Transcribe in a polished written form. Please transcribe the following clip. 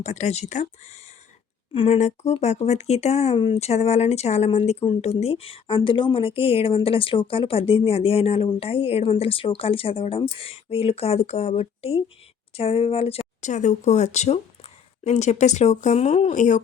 రజిత. మనకు భగవద్గీత చదవాలని చాలామందికి ఉంటుంది. అందులో మనకి 700 శ్లోకాలు, 18 అధ్యయనాలు ఉంటాయి. 700 శ్లోకాలు చదవడం వీలు కాదు కాబట్టి చదివే వాళ్ళు చదువుకోవచ్చు. నేను చెప్పే శ్లోకము ఈ.